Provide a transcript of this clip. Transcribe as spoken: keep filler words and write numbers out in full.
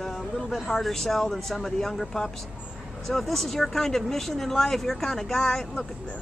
A little bit harder sell than some of the younger pups. So if this is your kind of mission in life, your kind of guy, look at this.